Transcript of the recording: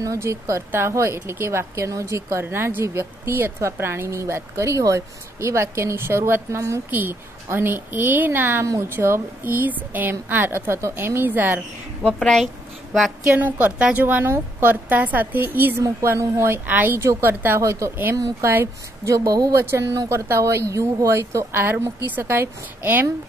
જે કર્તા હોય, એટલે કે વાક્યનો જે કરનાર જે વ્યક્તિ અથવા પ્રાણીની વાત કરી હોય, એ વાક્યની શરૂઆતમાં મૂકી અને એના મુજબ is, M, R અથવા તો એમ, is, R વપરાય. વાક્યનો કર્તા જોવાનો, કર્તા સાથે ઇઝ મૂકવાનું હોય. આઈ જો કર્તા હોય તો એમ મુકાય. જો બહુવચનનો કર્તા હોય, યુ હોય તો આર મૂકી શકાય. એમ.